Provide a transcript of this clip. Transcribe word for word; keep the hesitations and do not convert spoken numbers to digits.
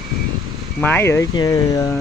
Máy để.